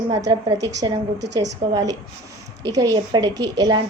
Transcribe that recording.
మాత్రం ప్రతి క్షణం గుర్తు చేసుకోవాలి. ఇక ఎప్పటికీ ఎలాంటి.